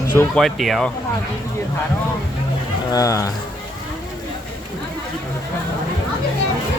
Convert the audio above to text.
ซุ้มก๋วยเตี๋ยว